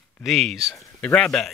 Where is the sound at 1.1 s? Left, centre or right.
Centre.